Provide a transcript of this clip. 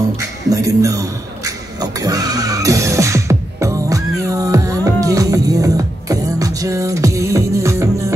Now you know. Okay. Yeah. 오묘한 기류 끈적이는.